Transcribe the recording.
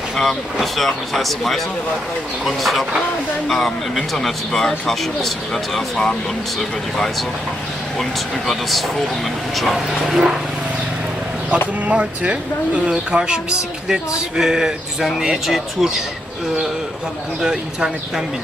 Ich heiße Malte und ich habe im Internet über Karşı Bisiklet erfahren und über die Reise und über das Forum in Buca. Adım Malte. Karşı Bisiklet ve düzenleyeceği tur hakkında internetten bildim.